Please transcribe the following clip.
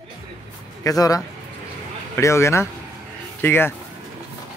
कैसा हो रहा? बढ़िया हो गया ना? ठीक है।